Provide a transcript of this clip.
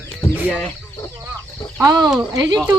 Ờ, ấy đi tu.